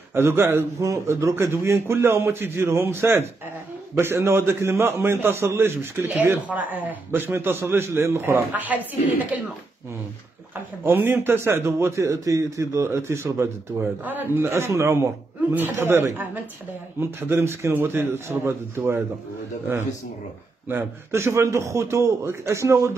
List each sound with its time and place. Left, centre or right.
0.1 s a man's voice: right
0.7 s a man's voice: right
6.5 s speech: right
7.1 s a man's voice: right
10.8 s a man's voice: right
14.0 s a man's voice: right
15.5 s a man's voice: right
17.2 s a man's voice: right
21.1 s a man's voice: right